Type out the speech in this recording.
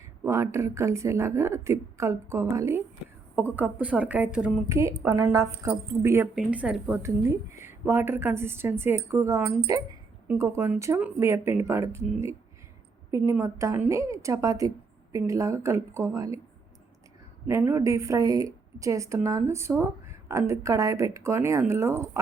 Water కలిసేలాగా కలుపుకోవాలి. ఒక కప్పు సొరకాయ తురుముకి 1.5 కప్పు బియ్యం పిండి సరిపోతుంది. వాటర్ కన్సిస్టెన్సీ ఎక్కువగా ఉంటే ఇంకో కొంచెం బియ్యం పిండి పడుతుంది. పిండి మొత్తాన్ని చపాతీ పిండిలాగా కలుపుకోవాలి. నేను డీప్ ఫ్రై చేస్తున్నాను, సో అందుకు కడాయి పెట్టుకొని అందులో.